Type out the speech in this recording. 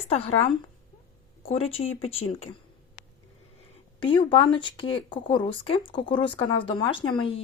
300 грам курячої печінки. Пів баночки кукурузки. Кукурузка у нас домашня, ми її